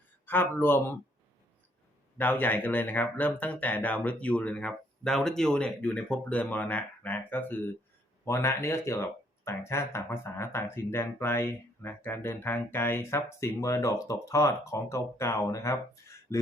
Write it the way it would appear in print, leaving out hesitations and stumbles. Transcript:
ภาพรวม ดาวใหญ่กันเลยนะครับ เริ่มตั้งแต่ดาวมฤตยูเลยนะครับ ดาวมฤตยูเนี่ยอยู่ในภพเรือนมรณะนะก็คือ มรณะนี่ก็เกี่ยวกับต่างชาติต่างภาษาต่างถิ่นแดนไกลนะการเดินทางไกลทรัพย์สินมรดกตกทอดของเก่าๆนะครับ หรือ